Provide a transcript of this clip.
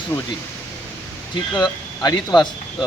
रोजी ठीक 2:30 वाजता.